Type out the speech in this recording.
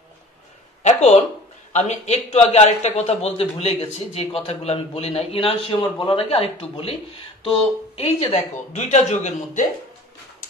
এখন আমি একটু আগে আরেকটা কথা বলতে ভুলে গেছি, যে কথাগুলো আমি বলি নাই, ইনানশিওমার বলার আগে আরেকটু বলি। তো এই যে দেখো দুইটা যৌগের মধ্যে